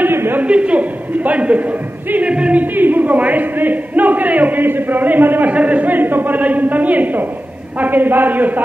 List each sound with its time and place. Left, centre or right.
0.0 s a sound: right
0.4 s a woman's voice: right
2.6 s a man's voice: right